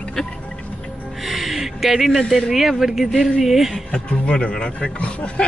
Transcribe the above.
Cari, no te rías, ¿por qué te ríes? Hazte un monográfico.